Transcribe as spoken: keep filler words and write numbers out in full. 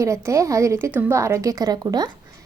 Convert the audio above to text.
ಇರುತ್ತೆ, ಅದೇ ರೀತಿ ತುಂಬ ಆರೋಗ್ಯಕರ ಕೂಡ.